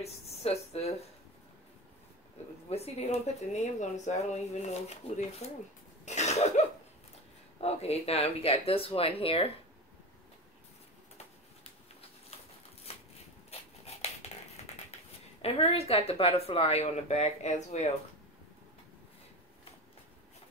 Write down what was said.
Sister. But see, they don't put the names on it, so I don't even know who they're from. Okay, now we got this one here. And hers got the butterfly on the back as well.